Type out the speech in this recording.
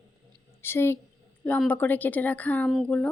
সেই লম্বা করে কেটে রাখা আমগুলো।